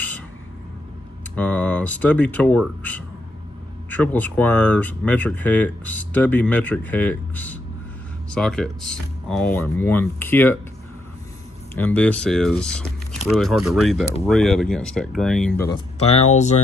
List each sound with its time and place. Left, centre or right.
1.3 s speech: centre
11.7 s speech: centre
16.0 s speech: left